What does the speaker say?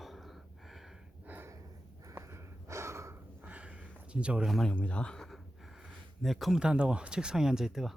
진짜 오래간만에 옵니다. 내 컴퓨터 한다고 책상에 앉아있다가.